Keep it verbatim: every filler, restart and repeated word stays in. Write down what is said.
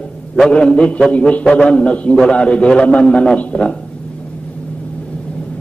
La grandezza di questa donna singolare che è la mamma nostra.